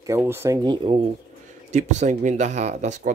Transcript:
Que é o tipo sanguíneo das.